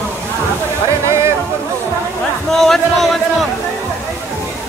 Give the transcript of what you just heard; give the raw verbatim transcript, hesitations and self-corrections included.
अरे नहीं, रुको रुको। Once more, once more, once more.